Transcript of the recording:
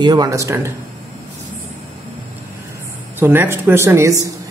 You have understand. So next question is,